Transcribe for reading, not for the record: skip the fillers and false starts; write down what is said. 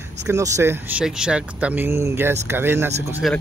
Es que no sé, Shake Shack también ya es cadena, se considera.